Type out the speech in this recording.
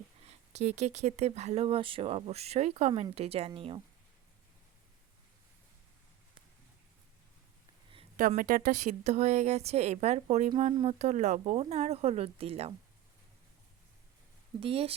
কে কে খেতে ভালোবাসো অবশ্যই কমেন্টে জানিও। টমেটোটা সিদ্ধ হয়ে গেছে, এবার পরিমাণ মতো লবণ আর হলুদ দিলাম। দিয়ে।